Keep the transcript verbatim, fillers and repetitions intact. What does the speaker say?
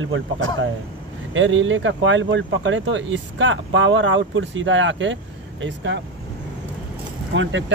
Bolt पकड़ता है। ये रिले का कॉइल बोल्ट पकड़े तो इसका पावर आउटपुट सीधा आके इसका कॉन्टेक्टर।